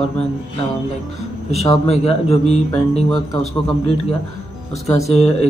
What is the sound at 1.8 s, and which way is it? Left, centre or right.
Speech, left.